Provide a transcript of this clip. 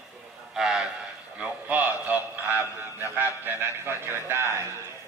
หลวงพ่อทองคำนะครับฉะนั้นก็เชิญได้